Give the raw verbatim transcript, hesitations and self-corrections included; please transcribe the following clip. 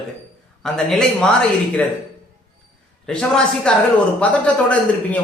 அந்த நிலை மாற இருக்கிறது. ரிஷபராசிக்காரர்கள் ஒரு பதட்டத்தோட இருந்திருப்பீங்க.